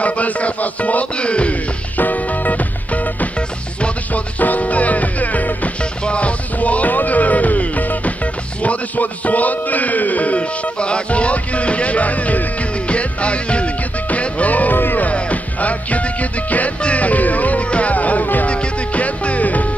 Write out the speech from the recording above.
Diabelska słodycz. Słodycz, słodycz, słodycz. Słodycz. Słodycz, słodycz, słodycz. A kiedy, kiedy, kiedy, kiedy, kiedy, a kiedy, kiedy, kiedy, a kiedy, kiedy, kiedy, a kiedy, kiedy, kiedy.